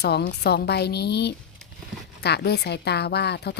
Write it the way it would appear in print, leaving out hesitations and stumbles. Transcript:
สองใบนี้ กะด้วยสายตาว่าเท่า